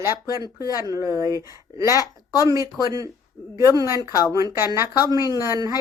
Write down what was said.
และเพื่อนๆเลย และก็มีคนยืมเงินเขาเหมือนกันนะเขามีเงินให้